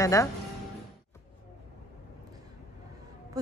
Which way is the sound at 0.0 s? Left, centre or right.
Centre.